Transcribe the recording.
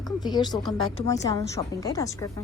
Viewers, welcome back to my channel Shopping Guide. আজকে আপনার